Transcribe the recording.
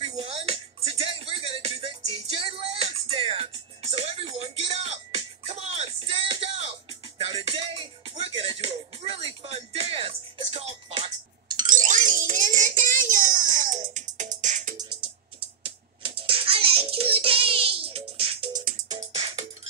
Everyone, today we're going to do the DJ Lance dance. So everyone get up. Come on, stand up. Now today we're going to do a really fun dance. It's called Fox. My name is Nathaniel. I like to dance.